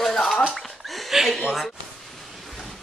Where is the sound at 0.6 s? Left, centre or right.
Centre.